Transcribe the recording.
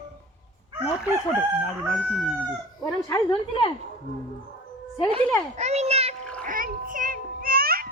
না, তুই ছোট। ওরকম শাড়ি ধরেছিলে, ছেড়েছিলে। আমি না।